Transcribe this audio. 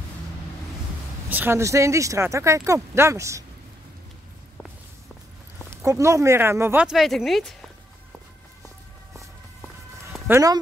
Ze gaan dus in die straat. Oké, kom, dames. Komt nog meer aan, maar wat weet ik niet. Een